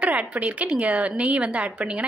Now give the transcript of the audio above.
Add பண்ணியிருக்கேன். நீங்கள் நெய் வந்து ஆட் பண்ணிங்கன்னா.